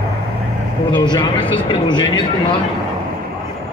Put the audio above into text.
Продължаваме с предложението на